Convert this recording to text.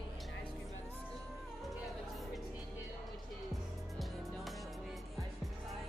And ice cream by the scoop. We have a 2 for 10 deal, which is a donut with ice cream inside.